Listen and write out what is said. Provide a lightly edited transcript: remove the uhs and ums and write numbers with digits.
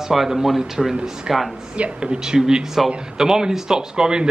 That's why they're monitoring the scans every 2 weeks. So the moment he stops growing,